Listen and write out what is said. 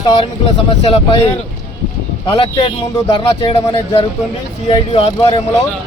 కార్మికుల సమస్యలపై కలెక్టరేట్ ముందు ధర్నా చేయడం అనేది జరుగుతుంది సిఐటి ఆధ్వర్యంలో.